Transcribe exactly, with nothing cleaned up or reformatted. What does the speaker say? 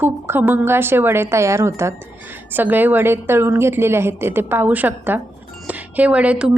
खूप खमंग असे वडे तयार होतात. सगळे वडे तळून घेतलेले आहेत, ते ते पाहू शकता. हे वडे तुम्ही.